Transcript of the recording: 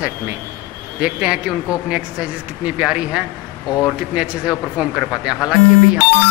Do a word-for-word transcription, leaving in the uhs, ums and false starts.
Set में। देखते हैं कि उनको अपनी एक्सरसाइजेज कितनी प्यारी हैं और कितने अच्छे से वो परफॉर्म कर पाते हैं। हालांकि अभी यहाँ।